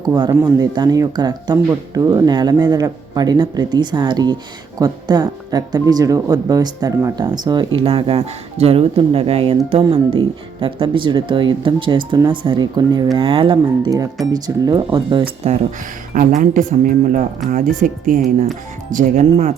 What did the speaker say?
ఒక వరం ఉంది. తన యొక్క రక్తం బొట్టు నేల మీద పడిన ప్రతిసారి కొత్త రక్తబీజుడు ఉద్భవిస్తాడనమాట. సో ఇలాగా జరుగుతుండగా ఎంతోమంది రక్తబీజుడితో యుద్ధం చేస్తున్నా సరే కొన్ని వేల మంది రక్తబీజులు ఉద్భవిస్తారు. అలాంటి సమయంలో ఆదిశక్తి అయిన జగన్మాత.